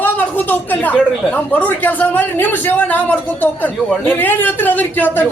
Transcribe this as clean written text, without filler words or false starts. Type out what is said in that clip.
ಮಾಡ್ಕೊಂತ ಹೋಗ್ತಾನ. ಕೇಳ್ರಿ ಇಲ್ಲ. ನಮ್ ಬಡವ್ರ ಕೆಲಸ ಮಾಡಿ ನಿಮ್ ಸೇವಾ ನಾ ಮಾಡ್ಕೊಂತ ಹೋಗ್ತಾನೆ. ನೀವು ನೀವ್ ಏನ್ ಹೇಳ್ತೀರಿ ಅದನ್ನ ಕೇಳ್ತಾನೆ.